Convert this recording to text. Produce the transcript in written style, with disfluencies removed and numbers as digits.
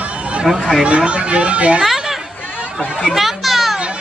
ร้านขายน้ำตั้งเยอะตั้งแยะ ของกิน น้ำเปล่า